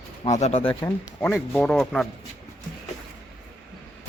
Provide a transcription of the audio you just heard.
মাজাটা দেখেন অনেক বড় আপনার।